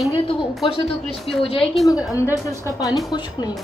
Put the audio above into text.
तो वो ऊपर से तो क्रिस्पी हो जाएगी मगर अंदर से उसका पानी खुश्क नहीं होगा।